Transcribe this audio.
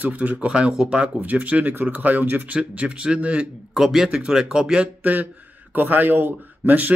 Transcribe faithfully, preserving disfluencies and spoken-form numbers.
Którzy kochają chłopaków, dziewczyny, które kochają dziewczy, dziewczyny, kobiety, które kobiety kochają mężczyzn.